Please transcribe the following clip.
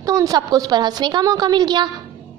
तो उन सबको उस पर हंसने का मौका मिल गया।